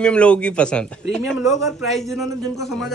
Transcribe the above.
Premium लोगों की पसंद, प्रीमियम लोग और प्राइस जिनको समझ।